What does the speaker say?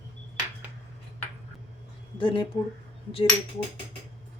धनेपूड, जिरेपूड.